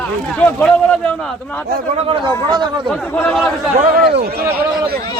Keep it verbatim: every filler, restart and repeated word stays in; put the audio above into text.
গড় গড় দেও না তোমরা হাতে। গড় গড় দাও, গড় গড় দাও। গড় গড়। গড় গড় দাও। গড় গড় দাও।